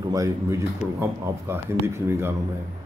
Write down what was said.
To my music programme आपका हिंदी फिल्मी गानों में।